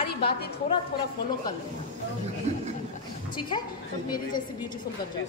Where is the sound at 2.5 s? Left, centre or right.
Right.